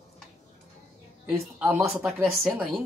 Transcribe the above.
A massa tá crescendo ainda.